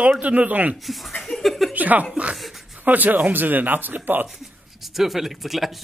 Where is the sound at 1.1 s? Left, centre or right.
Centre.